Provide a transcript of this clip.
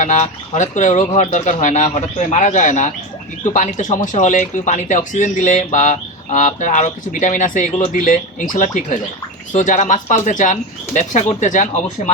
না, হঠাৎ করে রোগ হওয়ার দরকার হয় না, হঠাৎ করে মারা যায় না। একটু পানিতে সমস্যা হলে একটু পানিতে অক্সিজেন দিলে বা আপনার আরও কিছু ভিটামিন আছে এগুলো দিলে ইনশাল্লাহ ঠিক হয়ে যায়। সো যারা মাছ পালতে চান, ব্যবসা করতে চান, অবশ্যই।